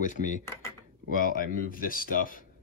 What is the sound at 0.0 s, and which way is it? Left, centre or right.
Speech, left.